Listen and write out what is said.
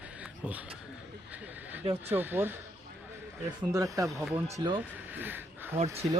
এটা হচ্ছে ওপর, এটা সুন্দর একটা ভবন ছিল, ঘর ছিল।